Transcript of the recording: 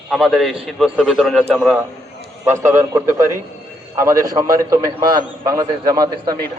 আমাদের এই শীতবস্ত্র বিতরণ যাতে আমরা বাস্তবায়ন করতে পারি। আমাদের সম্মানিত মেহমান বাংলাদেশ জামায়াতে ইসলামী।